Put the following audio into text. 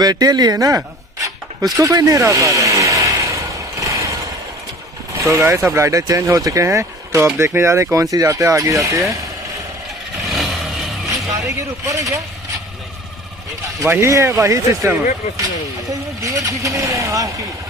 बेटे लिए है ना, उसको कोई नहीं रहा पा रहा। तो गाइस अब राइडर चेंज हो चुके हैं, तो अब देखने जा रहे हैं कौन सी जाते हैं आगे जाती है। सारे गियर ऊपर है क्या? वही है, वही सिस्टम है। अच्छा, ये गियर दिख नहीं रहे हैं।